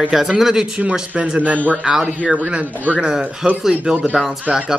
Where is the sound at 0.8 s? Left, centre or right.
Right.